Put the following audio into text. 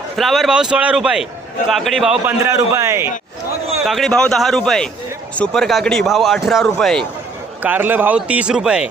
Flower भाव 16 रुपये. काकडी भाव 15 रुपये. काकडी भाव 10 रुपये. सुपर काकडी भाव 18 रुपये. कारलं भाव 30 रुपये.